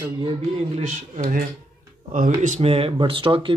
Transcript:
ये भी इंग्लिश है और इसमें बट स्टॉक के।